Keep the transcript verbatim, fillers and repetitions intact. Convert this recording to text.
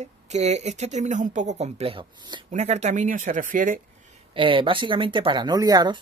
Que este término es un poco complejo. Una carta minion se refiere, eh, básicamente, para no liaros,